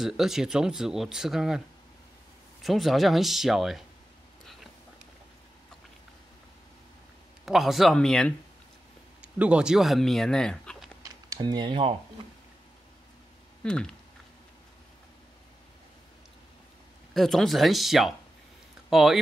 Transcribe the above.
而且种子我吃看看，种子好像很小哎。哇，好吃，很绵，入口即化很绵呢，很绵哦。嗯，种子很小哦。